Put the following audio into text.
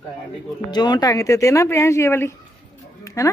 जो टांगते होते हैं ना प्रियांश, ये वाली है ना।